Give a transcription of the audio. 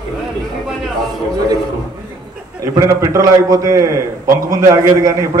ఎప్పుడైనా పెట్రోల్ ఆగిపోతే బంక్ ముందే ఆగేది, కానీ ఎప్పుడైనా.